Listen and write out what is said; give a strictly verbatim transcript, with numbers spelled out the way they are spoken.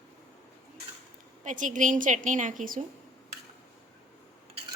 પછી ગ્રીન ચટણી નાખીશું.